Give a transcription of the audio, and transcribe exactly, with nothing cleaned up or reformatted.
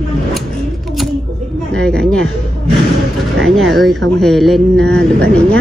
Đây cả nhà. Cả nhà ơi, không hề lên lửa này nhá.